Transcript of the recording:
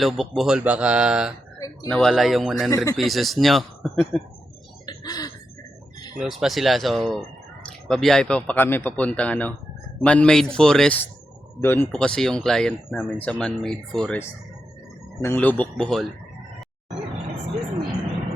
Loboc Bohol, baka nawala yung 100 pesos nyo. Close pa sila, so pabiyahe pa kami papuntang ano, man-made forest. Doon po kasi yung client namin sa man-made forest ng Loboc Bohol. Excuse me.